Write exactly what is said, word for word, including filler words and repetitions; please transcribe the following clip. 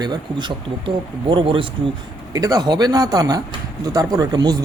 এবার খুবই শক্তপোক্ত বড় বড় স্ক্রু, এটা তা হবে না তা না, কিন্তু তারপরও একটা মজবুত।